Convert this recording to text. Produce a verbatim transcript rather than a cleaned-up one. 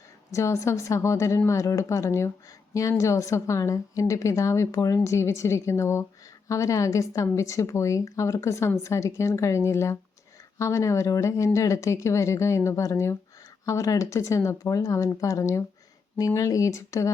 Joseph സഹോദരന്മാരോട് പറഞ്ഞു, ഞാൻ ജോസഫാണ്. എന്റെ പിതാവ് ഇപ്പോഴും ജീവിച്ചിരിക്കുന്നുവോ? അവരാകെ സ്തംഭിച്ചുപോയി. അവർക്ക് സംസാരിക്കാൻ കഴിഞ്ഞില്ല. അവൻ അവരോട്, എന്റെ അടുത്തേക്ക് വരിക എന്ന് പറഞ്ഞു. അവർ അടുത്തു ചെന്നപ്പോൾ അവൻ പറഞ്ഞു, നിങ്ങൾ ഈജിപ്തുകാർ.